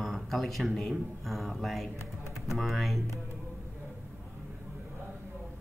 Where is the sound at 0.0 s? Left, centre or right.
Centre.